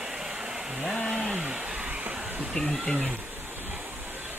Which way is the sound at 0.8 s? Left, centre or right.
Centre.